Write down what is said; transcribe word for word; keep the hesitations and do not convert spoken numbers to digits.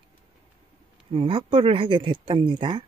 확보를 하게 됐답니다.